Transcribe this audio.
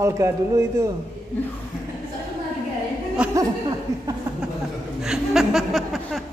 Olga dulu itu. Satu marga ya.